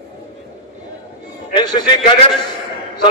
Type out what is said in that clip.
NCC cadets.